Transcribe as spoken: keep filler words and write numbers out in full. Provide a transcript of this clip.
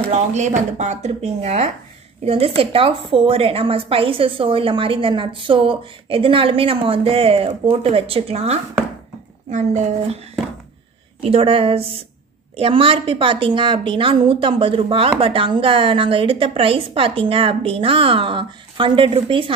வ்ளாக்லேயே வந்து பார்த்துருப்பீங்க. இது வந்து set of four. நம்ம ஸ்பைசஸோ இல்லை மாதிரி இந்த நட்ஸோ எதுனாலுமே நம்ம வந்து போட்டு வச்சுக்கலாம். அண்டு இதோட எம்ஆர்பி பார்த்தீங்க அப்படின்னா நூற்றம்பது ரூபா. பட் அங்கே நாங்கள் எடுத்த ப்ரைஸ் பார்த்தீங்க அப்படின்னா ஹண்ட்ரட் ருபீஸ்.